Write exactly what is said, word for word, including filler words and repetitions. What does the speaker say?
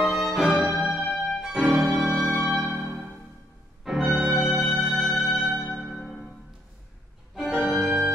(no speech)